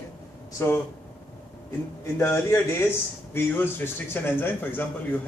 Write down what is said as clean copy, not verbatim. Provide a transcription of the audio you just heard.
So in the earlier days, we used restriction enzyme. For example, you